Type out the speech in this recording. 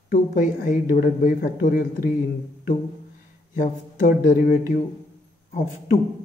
2 pi I divided by factorial 3 into f third derivative of 2.